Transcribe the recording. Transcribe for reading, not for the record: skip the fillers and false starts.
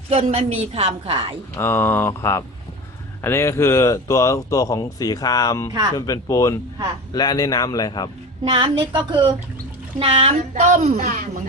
จนมันมีคามขาย อ๋อครับ อันนี้ก็คือตัวของสีคราม ค่ะ ที่มันเป็นปูน ค่ะ และอันนี้น้ำอะไรครับ น้ำนี่ก็คือน้ำต้ม